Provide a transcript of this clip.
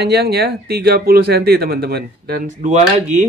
Panjangnya 30 cm teman-teman. Dan dua lagi.